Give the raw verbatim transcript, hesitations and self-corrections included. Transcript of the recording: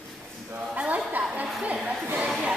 I like that. That's good. That's a good idea.